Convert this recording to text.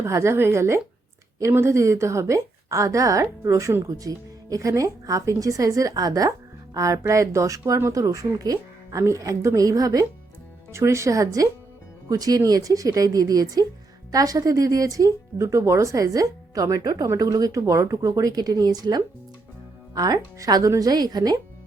ভাজা হয়ে গেলে এর মধ্যে দিয়ে দিতে হবে আদা আর রসুন কুচি। এখানে হাফ ইঞ্চি সাইজের আদা আর প্রায় 10 কোয়ার মতো রসুনকে আমি একদম এইভাবে ছুরির সাহায্যে কুচিয়ে নিয়েছি, সেটাই দিয়ে দিয়েছি। তার সাথে দিয়ে দিয়েছি দুটো বড় সাইজের টমেটো। টমেটোগুলোকে একটু বড় টুকরো করে কেটে নিয়েছিলাম। আর স্বাদ অনুযায়ী এখানে